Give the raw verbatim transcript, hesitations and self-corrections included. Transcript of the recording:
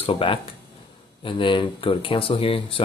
Go back and then go to cancel here. So